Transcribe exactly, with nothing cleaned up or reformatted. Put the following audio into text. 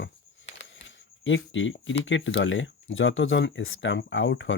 একটি ক্রিকেট দলে যতজন স্টাম্প আউট হল।